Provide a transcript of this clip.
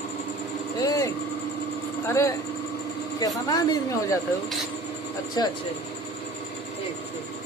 ए, अरे, कितना नींद में हो जाते हो? अच्छा, अच्छा, ठीक, ठीक।